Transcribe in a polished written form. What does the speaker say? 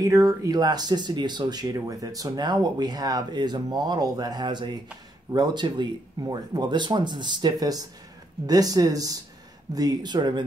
Elasticity associated with it. So now what we have is a model that has a relatively more, well, this one's the stiffest. This is the sort of